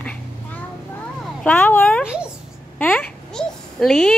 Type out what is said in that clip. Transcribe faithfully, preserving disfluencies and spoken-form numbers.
Flower. Flower? Hah? Leaf.